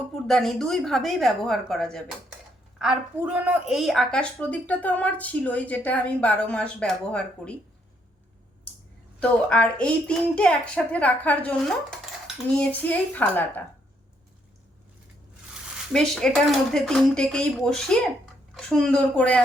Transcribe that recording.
কর্পূরদানি দুইভাবেই ব্যবহার করা যাবে। আর পুরনো এই আকাশ প্রদীপটা তো আমার ছিলই, যেটা আমি 12 মাস ব্যবহার করি। তো আর এই তিনটে একসাথে রাখার জন্য নিয়েছি এই থালাটা। বেশ, এটার মধ্যে তিনটেকেই বসিয়ে সুন্দর করে।